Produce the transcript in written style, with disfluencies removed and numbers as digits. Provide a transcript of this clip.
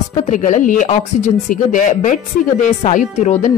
ಆಸ್ಪತ್ರೆಗಳಲ್ಲಿ ಆಕ್ಸಿಜನ್ ಸಿಗದೆ, ಬೆಡ್ ಸಿಗದೆ ಸಾಯುತ್ತಿರೋದನ್ನ.